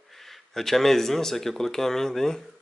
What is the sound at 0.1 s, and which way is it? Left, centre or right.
Speech, centre.